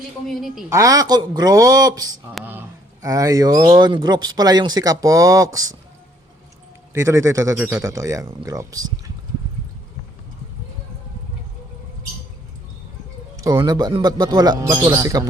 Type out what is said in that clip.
Community. Ah, groups. Ayun, groups pala yung si Kapox. Dito, dito, ito, ito, ito, ito, ito. Yan, groups. Oh, ba't wala si Kapox?